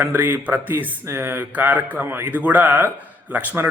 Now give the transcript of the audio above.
తండ్రి ప్రతి కార్యక్రమం ఇది కూడా లక్ష్మణుడు.